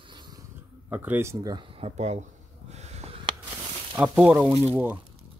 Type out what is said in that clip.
Акрейсинга опал. Опора у него.